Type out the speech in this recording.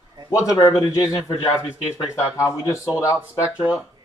What's up, everybody? Jason for JaspysCaseBreaks.com. We just sold out Spectra.